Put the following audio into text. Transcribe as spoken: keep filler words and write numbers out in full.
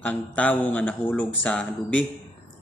ang tawo nga nahulog sa lubi.